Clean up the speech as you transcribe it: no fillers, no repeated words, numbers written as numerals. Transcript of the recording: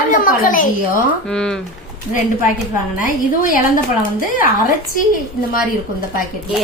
பழம் ஜியோ 2 பாக்கெட் வாங்கினேன். இதுவும் இலந்த பழம் வந்து அரைச்சி இந்த மாதிரி இருக்கும் இந்த பாக்கெட்.